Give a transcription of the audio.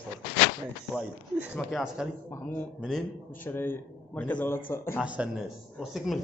ماشي. كويس. اسمك إيه يا عسكري؟ محمود. منين؟ من الشرقية، مركز أولاد صقر. أحسن ناس. واستكمل.